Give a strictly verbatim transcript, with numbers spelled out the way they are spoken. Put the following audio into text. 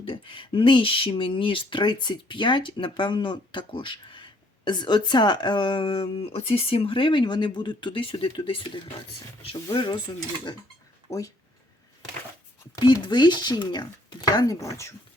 Нижчими, ніж тридцять п'ять, напевно, також. З- Оця, е, оці сім гривень, вони будуть туди-сюди, туди-сюди гратися, щоб ви розуміли. Ой. Підвищення я не бачу.